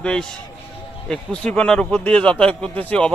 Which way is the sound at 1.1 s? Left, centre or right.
Centre.